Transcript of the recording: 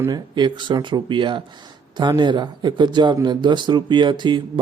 61 રૂપિયા. ધાનેરા 1010 રૂપિયાથી.